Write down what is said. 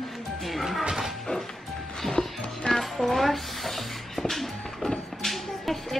Ayan. Tapos,